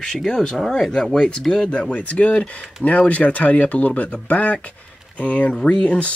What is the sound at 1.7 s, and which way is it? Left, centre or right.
Speech, left.